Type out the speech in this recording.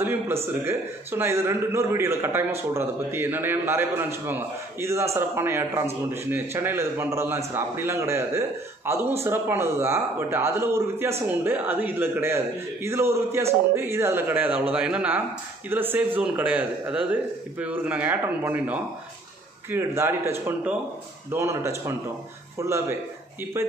அதுலேயும் ப்ளஸ் இருக்குது. ஸோ நான் இது ரெண்டு இன்னொரு வீடியோவில் கட்டாயமாக சொல்கிறேன் அதை பற்றி. என்னென்ன நிறைய பேர் நினச்சிப்பாங்க இதுதான் சிறப்பான ஏர் டிரான்ஸ்பிளான்டேஷனு, சென்னையில் இது பண்ணுறதெல்லாம் சரி, அப்படிலாம் கிடையாது. அதுவும் சிறப்பானது தான். பட் அதில் ஒரு வித்தியாசம் உண்டு, அது இதில் கிடையாது. இதில் ஒரு வித்தியாசம் உண்டு, இது அதில் கிடையாது. அவ்வளோதான். என்னென்னா இதில் சேஃப் ஜோன் கிடையாது. அதாவது இப்போ இவருக்கு நாங்கள் ஏர் பண்ணிட்டோம், கீழே தாடி டச் பண்ணிட்டோம், டோனரை டச் பண்ணிட்டோம் ஃபுல்லாகவே. இப்போ.